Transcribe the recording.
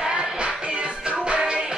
Is the way.